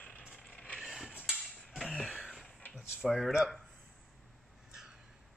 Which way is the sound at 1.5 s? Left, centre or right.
Centre.